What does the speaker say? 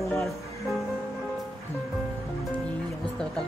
তোমার এই অবস্থা। কালকে।